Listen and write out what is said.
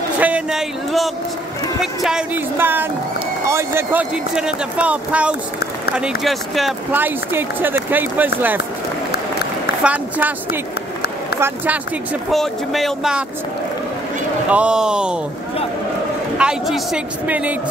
Tierney looked, picked out his man, Isaac Hutchinson at the far post, and he just placed it to the keeper's left. Fantastic, fantastic support, Jamille Matt. Oh, 86th minute.